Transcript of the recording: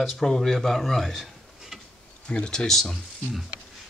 That's probably about right. I'm going to taste some.